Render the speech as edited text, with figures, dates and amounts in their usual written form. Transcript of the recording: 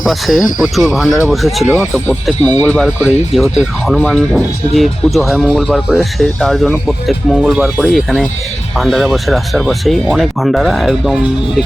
পাশে প্রচুর ভান্ডারা বসেছিল। তো প্রত্যেক মঙ্গলবার করেই, যেহেতু হনুমানজির পুজো হয় মঙ্গলবার করে, সে তার জন্য প্রত্যেক মঙ্গলবার করেই এখানে ভান্ডারা বসে। রাস্তার পাশেই অনেক ভান্ডারা, একদম।